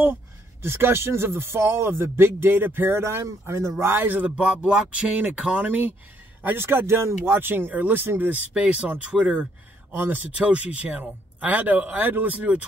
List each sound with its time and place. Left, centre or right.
0.0 s speech: right
4.4 s speech: centre
6.4 s speech: right; by 9.5 s centre
9.9 s speech: right
10.5 s speech: right